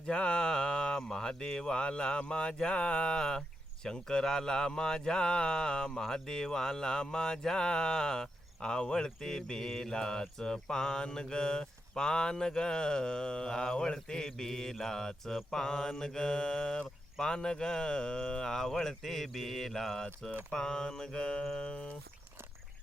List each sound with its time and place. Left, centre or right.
0.1 s speech: left
3.8 s mantra: centre
20.5 s speech: centre